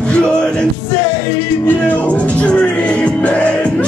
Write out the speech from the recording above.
Couldn't save you, dreaming.